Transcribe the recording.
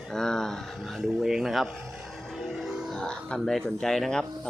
มาดูเองนะครับ ท่านใดสนใจนะครับ